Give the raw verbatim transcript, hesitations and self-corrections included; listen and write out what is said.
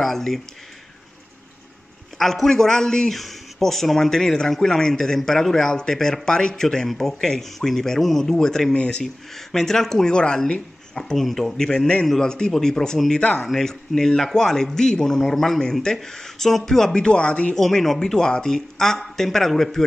Coralli. Alcuni coralli possono mantenere tranquillamente temperature alte per parecchio tempo, ok? Quindi per uno, due, tre mesi, mentre alcuni coralli, appunto, dipendendo dal tipo di profondità nel, nella quale vivono normalmente, sono più abituati o meno abituati a temperature più